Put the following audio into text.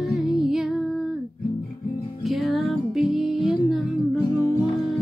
Can I be your number one?